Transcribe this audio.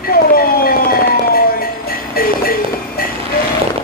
Molloy.